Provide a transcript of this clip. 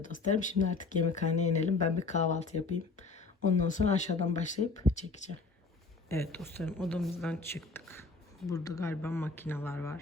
Dostlarım, şimdi artık yemekhaneye inelim. Ben bir kahvaltı yapayım. Ondan sonra aşağıdan başlayıp çekeceğim. Evet dostlarım, odamızdan çıktık. Burada galiba makineler var.